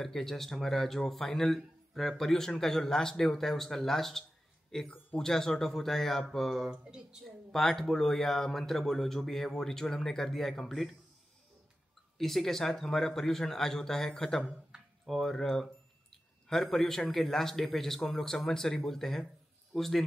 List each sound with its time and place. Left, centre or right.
0.0 s speech: centre
6.7 s speech: centre
7.5 s speech: centre
12.2 s speech: centre
14.7 s a sound: centre
15.0 s speech: centre